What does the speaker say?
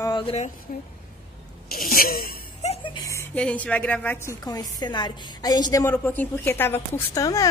Fotógrafo. E a gente vai gravar aqui com esse cenário. A gente demorou um pouquinho porque tava custando.